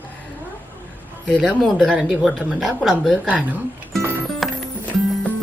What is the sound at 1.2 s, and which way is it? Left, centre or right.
Speech, centre.